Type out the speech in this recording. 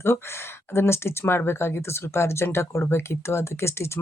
ಅದನ್ನು ಸ್ಟಿಚ್ ಮಾಡಬೇಕಾಗಿತ್ತು, ಸ್ವಲ್ಪ ಅರ್ಜೆಂಟಾಗಿ ಕೊಡಬೇಕಿತ್ತು, ಅದಕ್ಕೆ ಸ್ಟಿಚ್.